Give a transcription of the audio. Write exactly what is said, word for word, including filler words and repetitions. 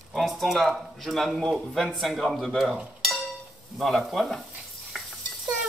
Pendant ce temps-là, je mets à nouveau vingt-cinq grammes de beurre dans la poêle.